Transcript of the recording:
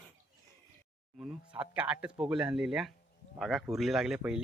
म्हणून 7 का 8च पगोले आणलेल्या. बघा, कुर्ली लागले पहिली.